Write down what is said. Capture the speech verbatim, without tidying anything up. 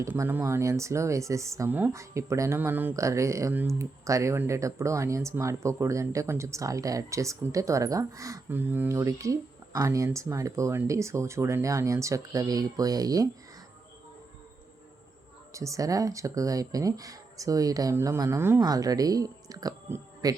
మనం ఆనియన్స్లో వేసేస్తాము. ఎప్పుడైనా మనం కర్రీ కర్రీ వండేటప్పుడు ఆనియన్స్ మాడిపోకూడదంటే కొంచెం సాల్ట్ యాడ్ చేసుకుంటే త్వరగా ఉడికి ఆనియన్స్ మాడిపోవండి. సో చూడండి, ఆనియన్స్ చక్కగా వేగిపోయాయి. చూసారా, చక్కగా అయిపోయినాయి. సో ఈ టైంలో మనం ఆల్రెడీ.